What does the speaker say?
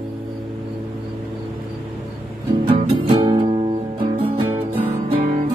(no speech)